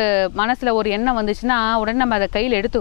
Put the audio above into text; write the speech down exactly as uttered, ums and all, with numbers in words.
மனசில் ஒரு எண்ணம் வந்துச்சுன்னா உடனே நம்ம அதை கையில் எடுத்து.